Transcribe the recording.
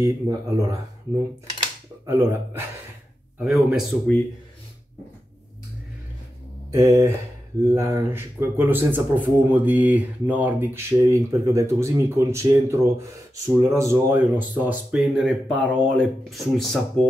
Ma allora, non, allora, avevo messo qui quello senza profumo di Nordic Shaving, perché ho detto così mi concentro sul rasoio, non sto a spendere parole sul sapore.